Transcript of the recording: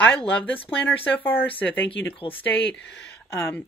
I love this planner so far. So thank you, Nicole State.